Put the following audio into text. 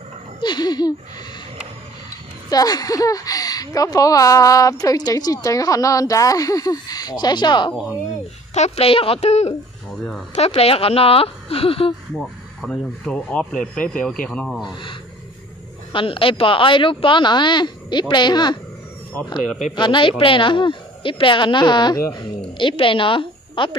Koj phob mas plhws ceev tsis ceev qhov no nrad. Saib soj. Thawj ples yog qhov twg? Thawj ples yog qhov no. Qhov no yog rau ob ples peb ples ua ke qhov no. Es pom ob lub pob no, ib ples ha. Qhov no ib ples no, ib ples qhov no, ib ples no. Ob ples.